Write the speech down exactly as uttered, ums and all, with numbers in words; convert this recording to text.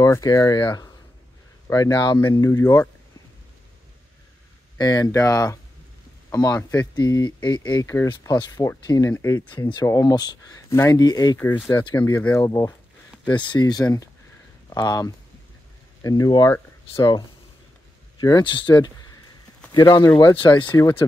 York area. Right now I'm in New York, and uh, I'm on fifty-eight acres plus fourteen and eighteen, so almost ninety acres that's gonna be available this season um, in Nuart. So if you're interested, get on their website, see what's available.